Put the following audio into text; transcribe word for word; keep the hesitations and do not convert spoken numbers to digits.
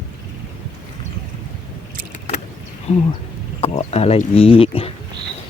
โอ้ยเกาะอะไรอีก